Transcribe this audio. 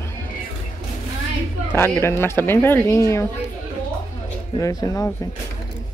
Tá grande, mas tá bem velhinho. 2,90.